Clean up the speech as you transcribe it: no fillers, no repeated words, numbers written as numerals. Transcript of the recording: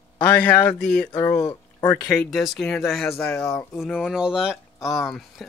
I have the arcade disc in here that has that Uno and all that.